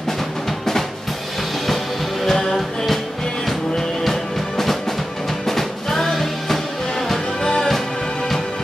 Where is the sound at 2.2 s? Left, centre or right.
Centre.